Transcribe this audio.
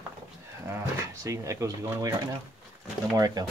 See, the echo's going away right now. No more echo.